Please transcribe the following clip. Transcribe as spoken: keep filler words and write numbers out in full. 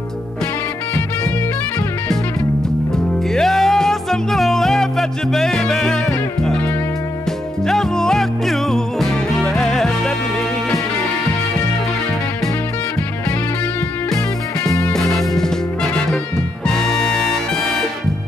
Yes, I'm gonna laugh at you, baby, just like you laughed at me.